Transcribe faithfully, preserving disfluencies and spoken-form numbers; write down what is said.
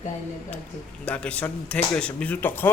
બાકી શરદી થઈ ગઈ છે, બીજું તો.